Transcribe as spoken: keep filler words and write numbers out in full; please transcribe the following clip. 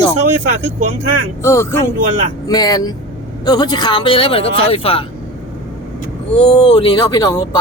เสาไฟฟ้าคือขวางทาง เออคือ ทางด่วนล่ะ แมนเออเพิ่นสิข้ามไปจังได๋บัดกับเสาไฟฟ้า โอ้นี่เนาะพี่น้อง。